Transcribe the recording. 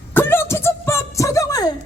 근로기준법 적용을.